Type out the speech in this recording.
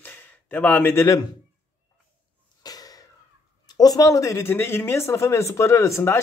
Devam edelim. Osmanlı Devleti'nde ilmiye sınıfı mensupları arasında